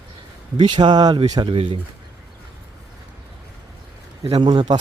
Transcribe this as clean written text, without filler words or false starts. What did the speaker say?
বিশাল বিশাল building. এটা মনে হয়।